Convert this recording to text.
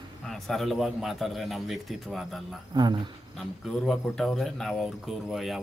ಸರಳವಾಗಿ ಮಾತಾಡಿದ್ರೆ ನಮ್ಮ ವ್ಯಕ್ತಿತ್ವ ಅದಲ್ಲ. ಅಣ್ಣ. ನಮ್ಗೆ ಗೌರವ ಕೊಟ್ಟವ್ರೆ, ನಾವು ಅವ್ರ ಗೌರವ ಯಾವ.